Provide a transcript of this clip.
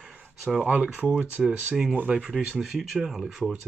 So I look forward to seeing what they produce in the future. I look forward to